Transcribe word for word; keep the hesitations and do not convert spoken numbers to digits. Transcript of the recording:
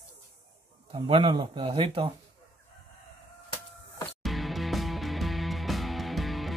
Están buenos los pedacitos.